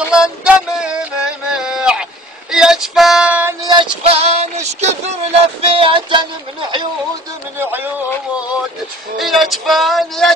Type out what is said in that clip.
دمع. يا جفان يا جفان ايش كثر لفيت من حيود من حيود، يا جفان يا.